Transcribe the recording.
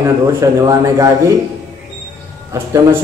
ದೋಷ ನಿವಾರಣೆಗಾಗಿ ಅಷ್ಟಮ.